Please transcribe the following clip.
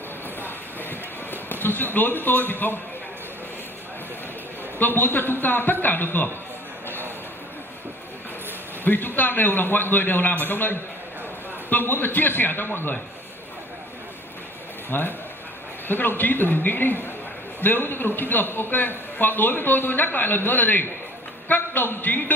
Thực sự đối với tôi thì không. Tôi muốn cho chúng ta tất cả được hưởng. Vì chúng ta đều là mọi người đều làm ở trong đây. Tôi muốn là chia sẻ cho mọi người. Đấy. Thế các đồng chí thử nghĩ đi. Nếu như các đồng chí được, ok. Còn đối với tôi, tôi nhắc lại lần nữa là gì? Các đồng chí.